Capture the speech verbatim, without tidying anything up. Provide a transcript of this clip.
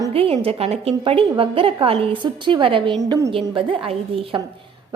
என்ற கணக்கின்படி வக்ரகாளியை சுற்றி வர வேண்டும் என்பது ஐதீகம்.